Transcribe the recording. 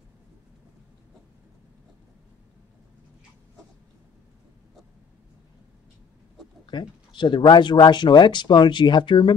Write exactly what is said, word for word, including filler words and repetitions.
Okay, so the rise of rational exponents, you have to remember.